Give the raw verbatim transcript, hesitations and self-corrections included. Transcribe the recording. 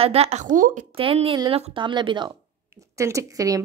ده اخوه التاني اللي أنا كنت عامله بيه ده tint الكريم.